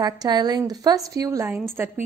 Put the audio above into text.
Tactiling the first few lines that we